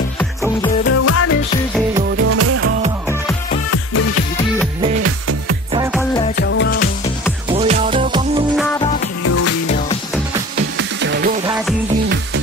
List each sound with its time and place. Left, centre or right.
0.8 s music: left
2.2 s music: right
6.3 s music: left
7.4 s music: centre
9.2 s music: left
10.5 s music: right